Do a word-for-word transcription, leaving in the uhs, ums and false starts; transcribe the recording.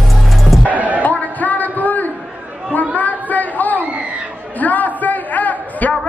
On the count of three, when Matt say O, y'all say X. Y'all